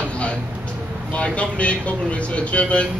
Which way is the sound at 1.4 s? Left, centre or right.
Left.